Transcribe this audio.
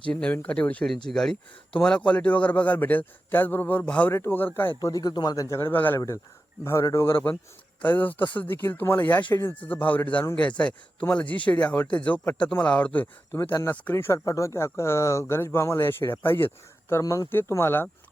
नवीन काठेवाडी शेळींची गाडी तुम्हाला क्वालिटी वगैरे बघायला भेटेल. त्याचबरोबर भाव रेट वगैरे काय तो देखील तुम्हाला त्यांच्याकडे बघायला भेटेल. भाव रेट वगैरे पण तसंच देखील तुम्हाला या शेळींचं जर भाव रेट जाणून घ्यायचा आहे, तुम्हाला जी शेळी आवडते, जो पट्टा तुम्हाला आवडतोय, तुम्ही त्यांना स्क्रीनशॉट पाठवा की गणेश भाऊ, आम्हाला या शेळ्या पाहिजेत, तर मग ते तुम्हाला.